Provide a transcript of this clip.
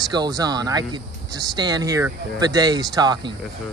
Goes on. I could just stand here for days talking. Yes, sir.